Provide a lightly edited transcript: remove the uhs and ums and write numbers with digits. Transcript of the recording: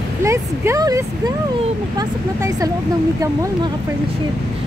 Let's go! Let's go! Magpasok na tayo sa loob ng Megamall, mga ka-friendship.